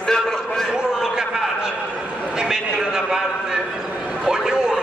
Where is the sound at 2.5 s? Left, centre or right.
Centre.